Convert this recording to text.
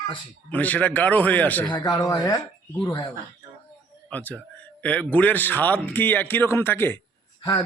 আসে। মানে সেটা গাঢ় হয়ে আসে। হ্যাঁ, গাঢ় হয়ে গুড় হয়ে যায়। আচ্ছা, গুড়ের স্বাদ কি একই রকম থাকে? হ্যাঁ।